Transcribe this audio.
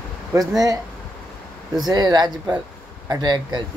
उसने दूसरे राज्य पर अटैक कर दिया।